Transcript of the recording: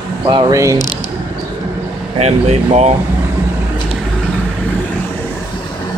Bahrain Handmade Mall.